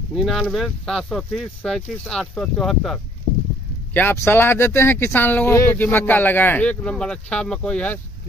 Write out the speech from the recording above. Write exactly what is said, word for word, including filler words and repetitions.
निन्यानवे सात सौ तीस सैंतीस आठ सौ चौहत्तर। क्या आप सलाह देते हैं किसान लोगों को कि मक्का लगाएं? एक नंबर अच्छा मकई है।